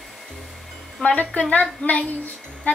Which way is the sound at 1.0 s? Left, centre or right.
Left.